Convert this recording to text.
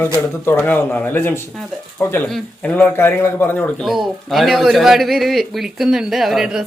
എടുത്ത് തുടങ്ങാവുന്നതാണ് അല്ലേ ജംഷി? ഓക്കെ അല്ലേ? അതിനുള്ള കാര്യങ്ങളൊക്കെ പറഞ്ഞു കൊടുക്കില്ലേ? എന്നെ ഒരുപാട് പേര് വിളിക്കുന്നുണ്ട് അവരെ.